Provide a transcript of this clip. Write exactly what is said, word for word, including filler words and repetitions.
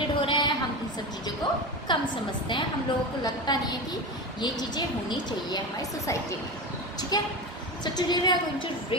हो रहे हैं, हम इन सब चीज़ों को कम समझते हैं, हम लोगों को लगता नहीं है कि ये चीज़ें होनी चाहिए हमारी सोसाइटी में, ठीक है। So today we are going to